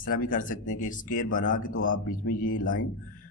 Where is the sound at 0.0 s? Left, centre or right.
Left.